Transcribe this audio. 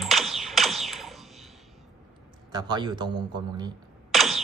แต่พออยู่ตรงวงกลมตรงนี้